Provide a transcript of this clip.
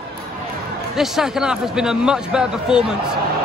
This second half has been a much better performance.